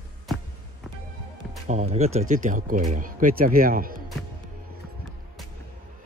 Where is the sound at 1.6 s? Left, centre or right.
Right.